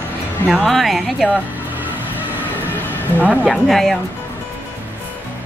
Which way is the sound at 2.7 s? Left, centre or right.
Left.